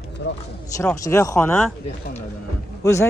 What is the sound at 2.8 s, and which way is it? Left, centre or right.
Speech, centre.